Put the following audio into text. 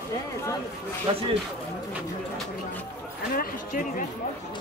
ماشي. أنا راح اشتري بقى.